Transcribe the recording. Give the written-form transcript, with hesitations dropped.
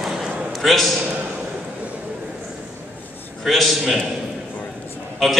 Chris? Chris Smith. Okay.